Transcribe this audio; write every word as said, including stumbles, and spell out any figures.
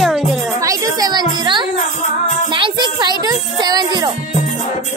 Five two seven zero nine six five two seven zero.